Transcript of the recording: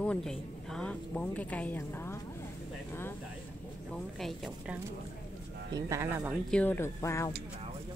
Anh chị. Đó, bốn cái cây đằng đó. Đó, bốn cây chậu trắng. Hiện tại là vẫn chưa được vào.